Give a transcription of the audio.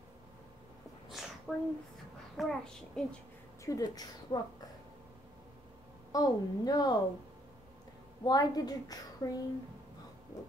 Train crash into the truck. Oh no! Why did the train?